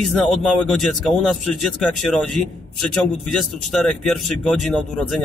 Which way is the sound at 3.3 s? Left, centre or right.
Centre.